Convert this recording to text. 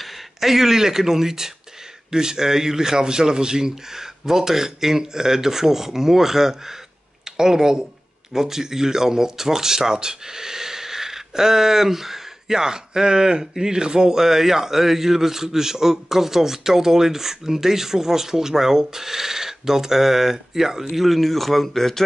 En jullie lekker nog niet. Dus jullie gaan vanzelf wel zien wat er in de vlog morgen allemaal, wat jullie allemaal te wachten staat. Ja, in ieder geval, ja, jullie hebben het dus ook, ik had het al verteld al in deze vlog was het volgens mij al, dat ja, jullie nu gewoon twee